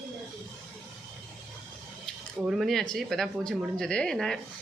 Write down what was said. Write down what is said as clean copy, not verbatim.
1 மணி ஆச்சு, இப்போ தான் பூஜை முடிஞ்சது. ஏன்னா